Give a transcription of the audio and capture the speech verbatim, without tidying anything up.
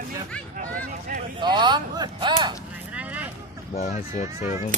สองห้า บอกให้เสิร์ฟเสิร์ฟ.